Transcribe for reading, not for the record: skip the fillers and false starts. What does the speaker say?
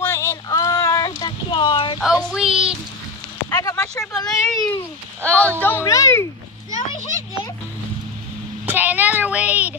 In our backyard. A weed. I got my trampoline. Oh, don't move. Zoe, hit this. Okay, another weed.